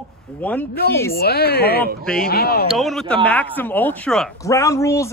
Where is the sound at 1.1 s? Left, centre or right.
Left.